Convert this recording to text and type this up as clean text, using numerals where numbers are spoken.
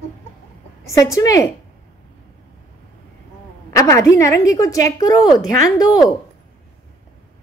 सच में। आप आधी नारंगी को चेक करो, ध्यान दो।